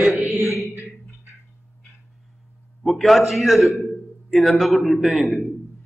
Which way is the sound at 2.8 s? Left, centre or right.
Centre.